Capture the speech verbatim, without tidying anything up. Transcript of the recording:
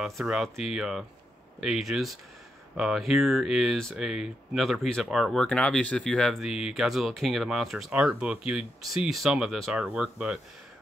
Throughout the uh, ages. Uh, here is a, another piece of artwork, and obviously if you have the Godzilla King of the Monsters art book, you'd see some of this artwork, but